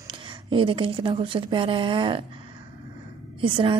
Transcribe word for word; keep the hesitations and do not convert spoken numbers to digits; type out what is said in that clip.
ये देखें कितना खूबसूरत प्यारा है। इस तरह।